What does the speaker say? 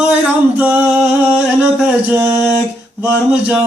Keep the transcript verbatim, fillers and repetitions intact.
Bayramda el öpecek var mı can?